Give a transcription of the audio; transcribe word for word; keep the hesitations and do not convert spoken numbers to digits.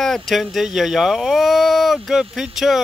Turn to yeah, yeah. Oh, good picture.